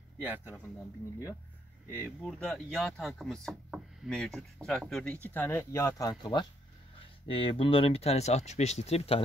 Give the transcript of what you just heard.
Diğer tarafından biniliyor. Burada yağ tankımız mevcut. Traktörde iki tane yağ tankı var. Bunların bir tanesi 65 litre, bir tanesi